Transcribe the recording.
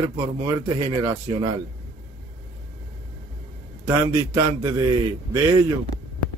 Por muerte generacional. Tan distante de ellos.